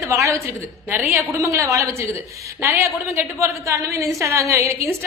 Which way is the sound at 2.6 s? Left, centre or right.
Right.